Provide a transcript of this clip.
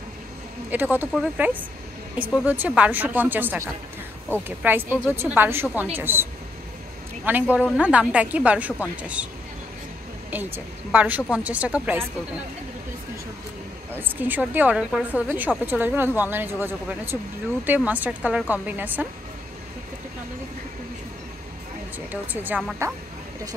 এটা কত পড়বে প্রাইস? প্রাইস পড়বে হচ্ছে 1250 টাকা। ওকে, প্রাইস পড়বে হচ্ছে 1250। অনেক বড় না, দামটা কি 1250। এই যে 1250 টাকা প্রাইস পড়বে। স্ক্রিনশট দিয়ে অর্ডার করে ফেলবেন, শপে চলে আসবেন অথবা অনলাইনে যোগাযোগ করবেন। হচ্ছে ব্লুতে mustard colour combination. এই যে এটা হচ্ছে জামাটা, এটা।